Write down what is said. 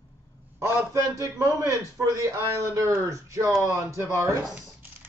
Authentic Moments for the Islanders, John Tavares.